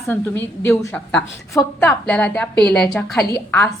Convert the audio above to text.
तुम्ही देऊ शकता. फक्त आपल्याला त्या पेल्याच्या खाली.